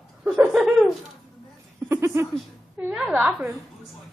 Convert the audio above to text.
You're not laughing.